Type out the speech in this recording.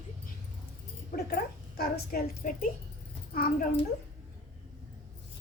ఇప్పుడు ఇక్కడ curve scale పెట్టి ఆర్మ్ రౌండ్.